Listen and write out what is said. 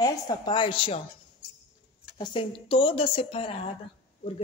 Esta parte, ó, tá sendo toda separada,